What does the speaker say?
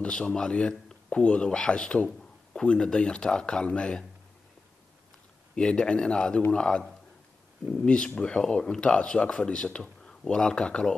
Soomaaliyeed kuwooda waxhaystow, kuwiina danyarta ah kaalmeeya. Yay dhicin inaa adiguna aada miis buuxo oo cunto aada soo ag fadhiisato walaalkaa kale.